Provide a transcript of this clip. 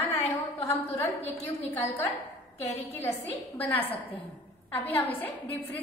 आए हो तो हम तुरंत ये क्यूब निकालकर कैरी की लस्सी बना सकते हैं। अभी हम इसे डीप फ्रीज।